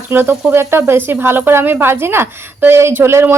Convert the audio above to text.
তো খুব একটা বেশি ভালো করে আমি ভাজি না, তো এই ঝোলের।